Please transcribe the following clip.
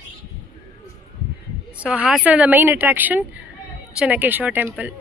So ಹಾಸನದ main attraction Chennakeshava temple.